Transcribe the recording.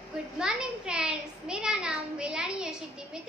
Good morning friends, मेरा नाम वेलानी यशी।